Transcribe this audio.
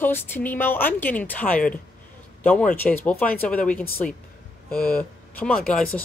Close to Nemo. I'm getting tired. Don't worry, Chase. We'll find somewhere that we can sleep. Come on, guys. Let's